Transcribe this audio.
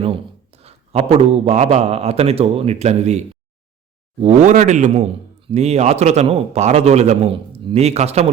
అప్పుడు బాబా అతనితో నిట్లనిరి: ఊరడిల్లుము, నీ ఆతురతను పారదోలెదము, నీ కష్టములు.